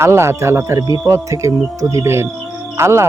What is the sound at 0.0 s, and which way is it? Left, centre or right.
Speech, right.